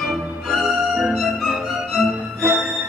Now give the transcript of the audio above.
(no speech)